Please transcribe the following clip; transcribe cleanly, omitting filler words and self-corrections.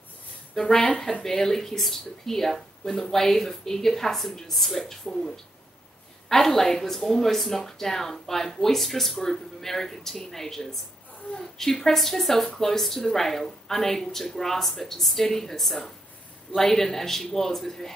The ramp had barely kissed the pier when the wave of eager passengers swept forward. Adelaide was almost knocked down by a boisterous group of American teenagers. She pressed herself close to the rail, unable to grasp it to steady herself, laden as she was with her